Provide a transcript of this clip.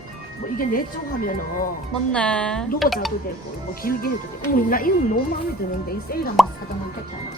뭐 이게 내 쪽 하면은 맞네. 누워 자도 되고 뭐 길게 해도 되고. 어머, 나 이거 너무 마음에 드는데 이 세일하면 사다 먹겠다.